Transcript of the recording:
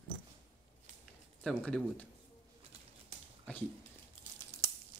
Então, cadê o outro? Aqui.